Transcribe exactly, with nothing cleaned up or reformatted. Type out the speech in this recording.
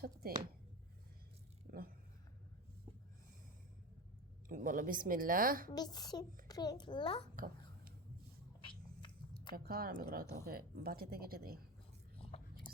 সত্যি না। বলো বিসমিল্লাহ। বিসমিল্লাহ। খাও। খাও, আমি এগুলো তোমাকে বাটিতে কেটে দিই।